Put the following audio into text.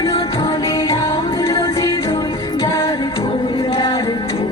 তলে লাগলো যে দোল, দ্বার খোল, দ্বার।